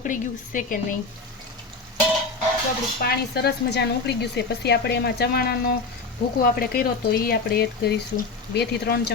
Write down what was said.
ઉકળી ગયું છે કે નહીં? તો આપણું પાણી સરસ મજાનું ઉકળી ગયું છે. પછી આપણે એમાં ચવાણાનો ભૂકો આપણે કર્યો તો એ આપણે એડ કરીશું 2થી 3.